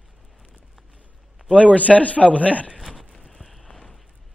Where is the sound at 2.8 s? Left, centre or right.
Centre.